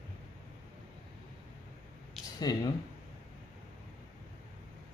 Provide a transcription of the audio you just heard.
2.